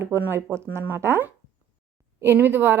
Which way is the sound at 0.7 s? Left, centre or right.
Right.